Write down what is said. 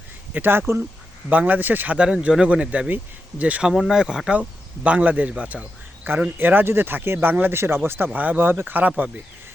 এটা এখন বাংলাদেশের সাধারণ জনগণের দাবি যে সমন্বয়ক হটাও, বাংলাদেশ বাঁচাও। কারণ এরা যদি থাকে বাংলাদেশের অবস্থা ভয়াবহভাবে খারাপ হবে।